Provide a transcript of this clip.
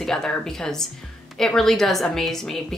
Together, because it really does amaze me.